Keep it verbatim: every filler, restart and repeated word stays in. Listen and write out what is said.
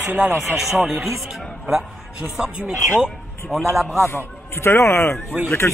En sachant les risques. Voilà. Je sors du métro, on a la brave. Tout à l'heure, là, oui. Il y a quelques